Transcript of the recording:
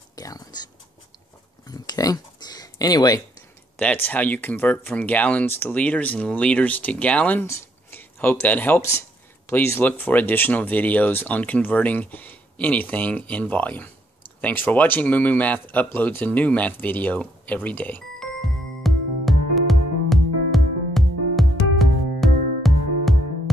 Gallons. Okay. Anyway, that's how you convert from gallons to liters and liters to gallons. Hope that helps. Please look for additional videos on converting anything in volume. Thanks for watching. Moo Moo Math uploads a new math video every day.